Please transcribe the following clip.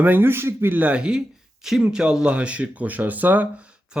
Men yüşrik billahi, kim ki Allah'a şirk koşarsa.